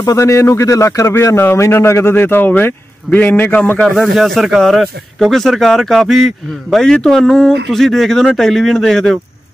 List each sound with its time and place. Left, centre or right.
0.0 s speech: left
3.9 s speech: centre